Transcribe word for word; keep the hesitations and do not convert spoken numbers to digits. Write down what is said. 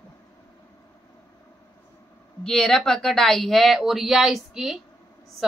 घेरा पर कढ़ाई है और या इसकी।